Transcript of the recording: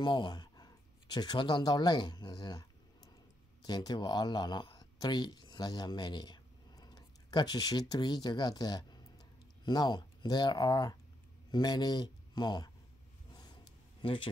More 只传到到零，今天我二了呢，three 来下 many，个只是 three 这个的，No, there are many more。你只。